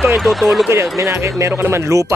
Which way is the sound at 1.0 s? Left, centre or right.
Right.